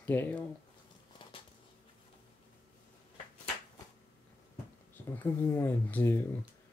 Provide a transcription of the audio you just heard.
Scale. So what could we want to do?